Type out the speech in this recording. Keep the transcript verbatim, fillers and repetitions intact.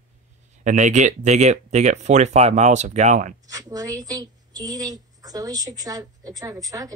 And they get they get they get forty-five miles of gallon. Well, do you think? Do you think Chloe should drive drive a truck?